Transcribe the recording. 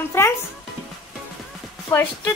Friends. First.